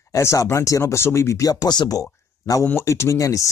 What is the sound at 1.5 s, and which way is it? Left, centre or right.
Speech, left.